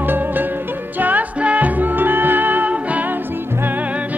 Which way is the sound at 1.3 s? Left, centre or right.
Right.